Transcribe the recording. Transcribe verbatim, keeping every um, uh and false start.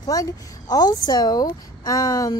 Plug. Also, um,